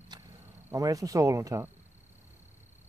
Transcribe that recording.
I'm gonna add some soil on top.